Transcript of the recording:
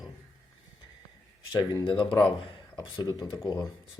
Ще він не набрав абсолютно такого.